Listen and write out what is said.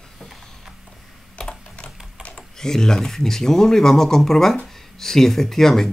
Es la definición 1 y vamos a comprobar si efectivamente.